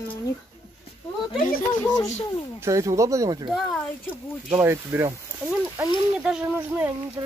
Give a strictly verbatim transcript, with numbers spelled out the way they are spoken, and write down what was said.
У них. Вот эти получше у меня. Что, эти удобно, Дима, тебе? Да, эти Гуччи. Давай эти берем. Они, они мне даже нужны, они.